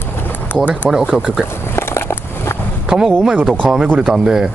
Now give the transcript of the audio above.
こうね、これ、オッケーオッケーオッケー。卵うまいこと皮めくれたんで。